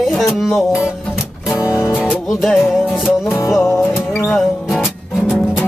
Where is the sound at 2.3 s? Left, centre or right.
Centre.